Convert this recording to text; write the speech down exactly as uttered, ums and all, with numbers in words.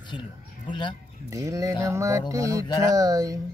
ছিল, বুঝলা? দিলেন মাটি ঠাই।